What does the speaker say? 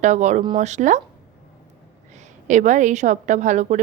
গরম মশলা। এবার এই সবটা ভালো করে।